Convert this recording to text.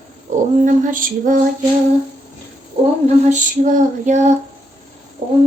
ಓಂ ನಮಃ ಶಿವಾಯ, ಓಂ ನಮಃ ಶಿವಾಯ, ಓಂ.